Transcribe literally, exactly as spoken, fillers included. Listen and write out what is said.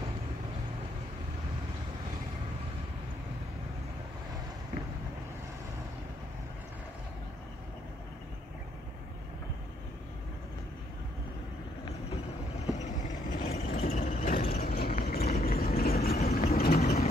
(no speech)